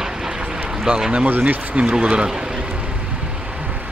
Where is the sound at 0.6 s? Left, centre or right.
Centre.